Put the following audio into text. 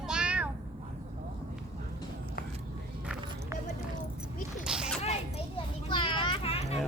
ดาว เรามาดูวิธีการไก่ไส้เดือนดีกว่า